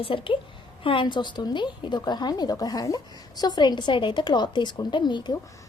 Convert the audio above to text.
వచ్చేసరికి హ్యాండ్స్ వస్తుంది. ఇదొక హ్యాండ్, ఇదొక hand. So front side అయితే క్లాత్ తీసుకుంటే మీకు.